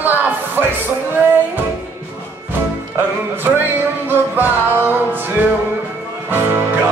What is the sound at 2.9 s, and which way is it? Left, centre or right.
Music, right.